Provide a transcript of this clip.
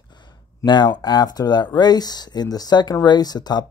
Now, after that race, in the second race, the top